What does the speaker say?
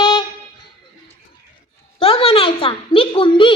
तो म्हणायचा, मी कुंभी.